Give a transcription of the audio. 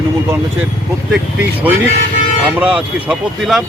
তৃণমূল কংগ্রেসের প্রত্যেকটি সৈনিক আমরা আজকে শপথ দিলাম।